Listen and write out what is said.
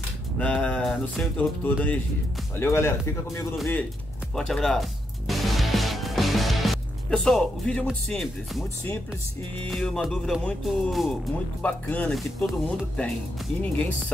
No seu interruptor da energia. Valeu, galera, fica comigo no vídeo. Forte abraço. Pessoal, o vídeo é muito simples, muito simples e uma dúvida muito, muito bacana que todo mundo tem e ninguém sabe.